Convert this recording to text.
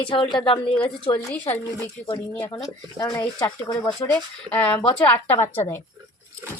এই ছাগলটার দাম দিয়ে গেছে 40, আর আমি বিক্রি করিনি এখনও, কারণ এই 4টে করে বছরে 8টা বাচ্চা দেয়।